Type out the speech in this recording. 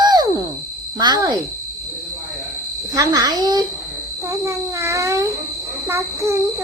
มาเลย ทางไหน ไปทางไหน มาขึ้น